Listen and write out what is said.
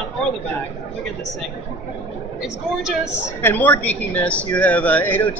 Or the back. Look at this thing. It's gorgeous. And more geekiness, you have 802.